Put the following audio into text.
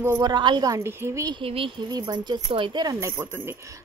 ఓవరాల్గా అండి heavy heavy heavy బంచెస్తో అయితే రన్ అయిపోతుంది.